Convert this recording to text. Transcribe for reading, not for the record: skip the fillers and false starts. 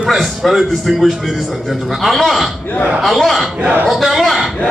Press, very distinguished ladies and gentlemen. Aloha! Aloha! Okay, aloha!